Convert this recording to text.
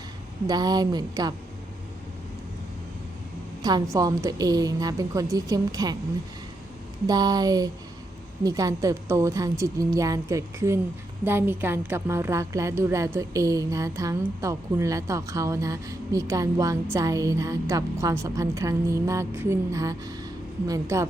ได้เหมือนกับ transform ตัวเองนะเป็นคนที่เข้มแข็ง ได้ มีการเติบโตทางจิตวิญญาณเกิดขึ้น ได้มีการกลับมารักและดูแลตัวเองนะทั้งต่อคุณและต่อเขานะมีการวางใจนะกับความสัมพันธ์ครั้งนี้มากขึ้นนะ เหมือนกับ